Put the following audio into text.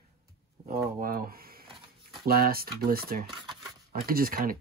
Oh, wow. Last blister. I could just kind of